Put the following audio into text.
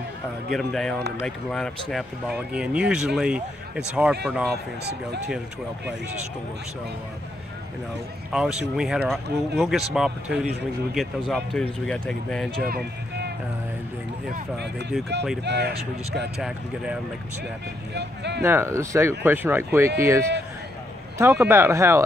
Get them down and make them line up, snap the ball again. Usually it's hard for an offense to go 10 or 12 plays to score. So, you know, obviously when we had we'll get some opportunities. When we get those opportunities, we got to take advantage of them. And then if they do complete a pass, we just got to tackle them, get down, and make them snap it again. Now, the second question right quick is, talk about how